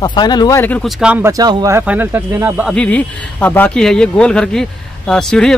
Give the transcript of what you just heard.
Final हुआ है, लेकिन कुछ काम बचा हुआ है, फाइनल टच देना अभी भी बाकी है। ये गोल घर की सीढ़ी।